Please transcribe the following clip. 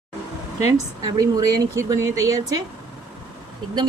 Friends, આપણી મોરૈયાની ખીર બનીને તૈયાર છે. એકદમ.